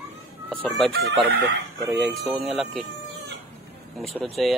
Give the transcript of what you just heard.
Ka-survive si Parbo. Pero yung igsuon nga laki. Misulod sa.